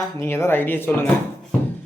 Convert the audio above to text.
நீங்கள் ஏதாவது ஐடியா சொல்லுங்கள்.